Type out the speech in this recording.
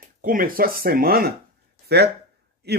Começou essa semana, certo? E